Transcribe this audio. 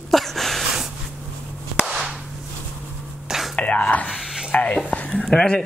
Ja, ey.